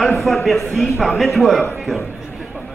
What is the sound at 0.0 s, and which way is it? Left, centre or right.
A man's voice, centre.